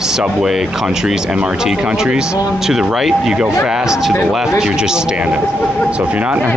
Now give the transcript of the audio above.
Subway countries, MRT countries. To the right, you go fast. To the left, you're just standing. So if you're not in a